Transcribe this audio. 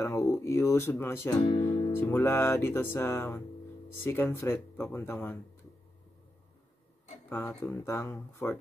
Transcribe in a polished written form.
Parang iusod mo lang siya. Simula dito sa second fret papuntang 1, 2, papuntang fourth.